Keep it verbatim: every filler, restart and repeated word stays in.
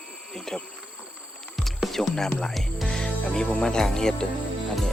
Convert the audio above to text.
นี่ครับ ช่วงน้ำไหล อันนี้ผมมาทางเฮ็ดอันนี้